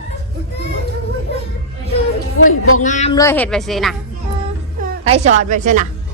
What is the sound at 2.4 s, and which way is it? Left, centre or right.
Speech, left.